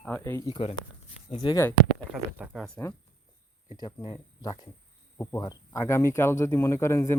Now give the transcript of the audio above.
এই করেন, এই জায়গায় 1000 টাকা আছে, হ্যাঁ? এটি আপনি রাখেন উপহার। আগামীকাল যদি মনে করেন যে।